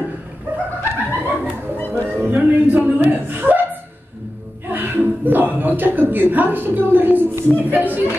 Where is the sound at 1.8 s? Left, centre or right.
Left.